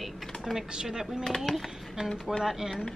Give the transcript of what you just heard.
Take the mixture that we made and pour that in.